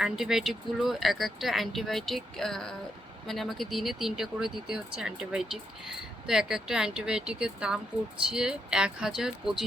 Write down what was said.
অ্যান্টিবায়োটিকগুলো এক একটা অ্যান্টিবায়োটিক মানে আমাকে দিনে 3টে করে দিতে হচ্ছে অ্যান্টিবায়োটিক। তো এক একটা অ্যান্টিবায়োটিকের দাম পড়ছে 1025।